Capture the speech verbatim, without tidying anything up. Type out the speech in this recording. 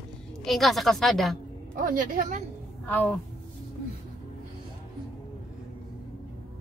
Kay ka sa kalsada. Oh, nya diha man. Aw.